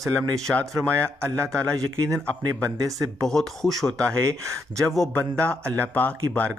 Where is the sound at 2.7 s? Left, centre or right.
Right.